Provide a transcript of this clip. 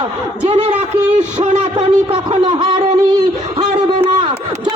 জেনে রাখি, সনাতনী কখনো হারেনি, হারবে না।